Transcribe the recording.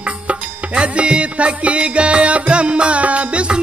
यदि थकी गया ब्रह्मा विष्णु।